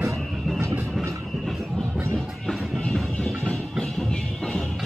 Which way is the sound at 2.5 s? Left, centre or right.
Centre.